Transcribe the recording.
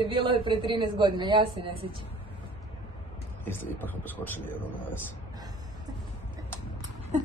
Bilo je pre 13 godina, ja se ne sjećam. Isto, ipak smo preskočili jedno, nema veze.